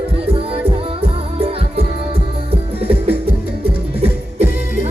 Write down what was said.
ที่กทม.